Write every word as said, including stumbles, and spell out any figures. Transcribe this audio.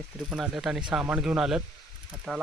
मिस्त्री पण आल्यात आणि सामान घेऊन आल्यात आता.